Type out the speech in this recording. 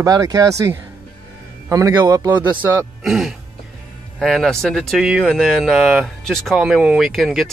About it, Cassey. I'm gonna go upload this up and send it to you, and then just call me when we can get